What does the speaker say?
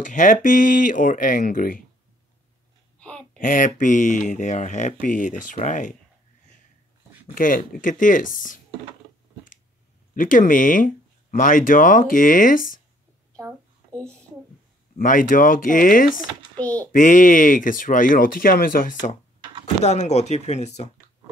Happy or angry? Happy. Happy. They are happy. That's right. Okay, look at this. Look at me. My dog is Dog is My dog is big. Big. That's right. 이건 어떻게 하면서 했어? 크다는 거 어떻게 표현했어?